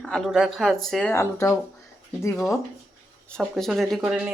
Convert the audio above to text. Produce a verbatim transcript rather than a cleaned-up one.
আলু রাখা আছে, আলুটাও দিব। সব কিছু রেডি করে নিয়ে।